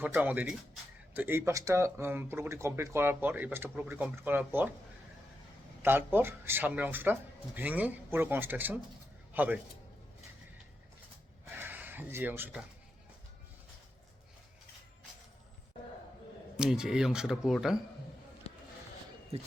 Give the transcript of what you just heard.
ঘরটা আমাদেরই। তো এই পাশটা পুরোপুরি কমপ্লিট করার পর, এই পাশটা পুরোপুরি কমপ্লিট করার পর তারপর সামনের অংশটা ভেঙে পুরো কনস্ট্রাকশন হবে। যে অংশটা, এই যে এই অংশটা পুরোটা।